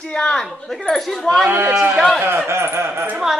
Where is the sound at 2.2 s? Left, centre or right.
Right.